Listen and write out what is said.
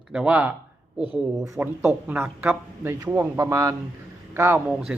แต่ว่าโอ้โหฝนตกหนักครับในช่วงประมาณ9โมงเ